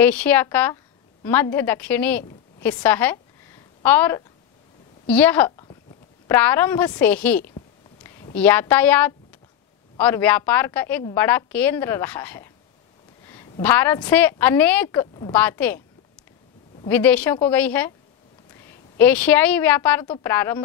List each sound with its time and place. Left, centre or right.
0.0 s a woman's voice: centre
8.0 s a sound: centre
8.4 s a woman's voice: centre
16.8 s a woman's voice: centre